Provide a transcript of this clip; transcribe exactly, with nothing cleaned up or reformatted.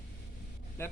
และ